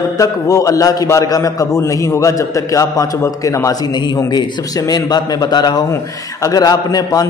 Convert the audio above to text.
तक वो अल्लाह की बारगाह में कबूल नहीं होगा जब तक कि आप पाँचों वक्त के नमाजी नहीं होंगे। सबसे मेन बात मैं बता रहा हूँ, अगर आपने पाँच